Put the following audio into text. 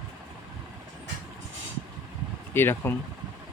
এরকম।